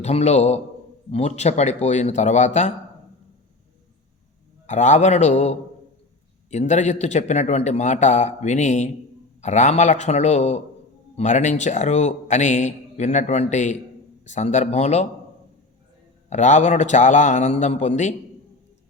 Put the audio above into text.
యుద్ధంలో మూర్ఛపడిపోయిన తర్వాత రావణుడు ఇంద్రజిత్తు చెప్పినటువంటి మాట విని రామలక్ష్మణులు మరణించారు అని విన్నటువంటి సందర్భంలో రావణుడు చాలా ఆనందం పొంది.